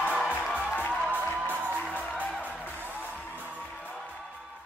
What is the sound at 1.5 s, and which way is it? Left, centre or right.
Music, right.